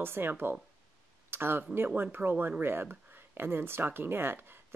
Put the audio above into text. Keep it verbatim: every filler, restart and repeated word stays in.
Sample of knit one, purl one rib, and then stockinette.